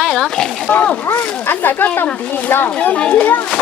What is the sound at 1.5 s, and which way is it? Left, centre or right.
Speech, left.